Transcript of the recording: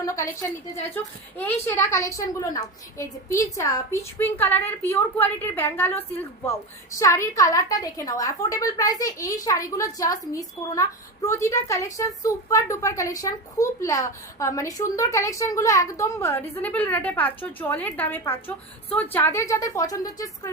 Collection নিতে চাইছো, এই সেরা কালেকশনগুলো নাও। এই যে pitch pitch pink কালারের পিওর কোয়ালিটির ব্যাঙ্গালোর সিল্ক, ওয়াও, শাড়ির কালারটা দেখে নাও। অ্যাফোর্ডেবল প্রাইসে এই শাড়িগুলো জাস্ট মিস করো না। প্রতিটা collection super duper collection, খুব মানে সুন্দর কালেকশনগুলো একদম রিজনেবল রেটে পাচ্ছ, জলের দামে পাচ্ছ। সো যাদের যাদের পছন্দ হচ্ছে,